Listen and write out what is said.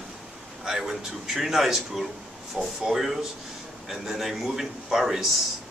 I went to culinary school for 4 years, and then I moved in Paris.